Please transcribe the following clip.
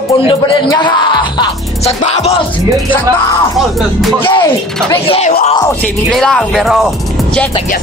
Pundo pa rin nga ka! Sagpa, boss! Sagpa! Okay! Bigay! Wow! Simple lang, pero check, tagya.